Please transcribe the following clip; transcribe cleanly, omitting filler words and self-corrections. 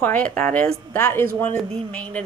Quiet that is. That is one of the main